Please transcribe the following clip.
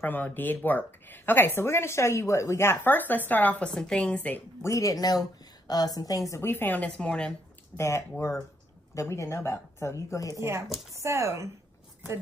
Promo did work. Okay, so we're going to show you what we got. First, let's start off with some things that we didn't know, some things that we found this morning that we didn't know about. So you go ahead. Yeah, so the